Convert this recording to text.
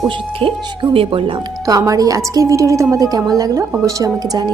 ওষুধ খেয়ে ঘুমিয়ে পড়লাম। তো আমার এই আজকের ভিডিওটি তোমাদের কেমন লাগলো অবশ্যই আমাকে জানিও।